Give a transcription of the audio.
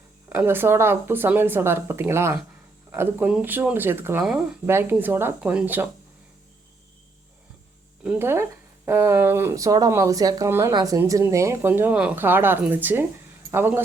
அந்த சோடா உப்பு, சமையல் சோடா இருக்குது பார்த்தீங்களா, அது கொஞ்சோண்டு சேர்த்துக்கலாம். பேக்கிங் சோடா கொஞ்சம். இந்த சோடா மாவு சேர்க்காம நான் செஞ்சுருந்தேன், கொஞ்சம் ஹார்டாக இருந்துச்சு. அவங்க.